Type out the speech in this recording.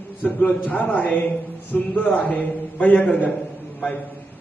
सगळं छान आहे, सुंदर आहे. भैया कर द्या माईक.